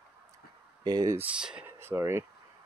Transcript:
is, sorry.